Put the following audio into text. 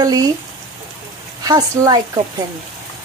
Has lycopene.